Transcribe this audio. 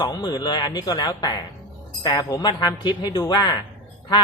20,000เลย อันนี้ก็แล้วแต่ แต่ผมมาทำคลิปให้ดูว่าถ้า